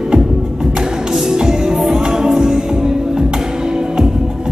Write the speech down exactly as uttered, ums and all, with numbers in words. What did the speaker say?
Disappear from view.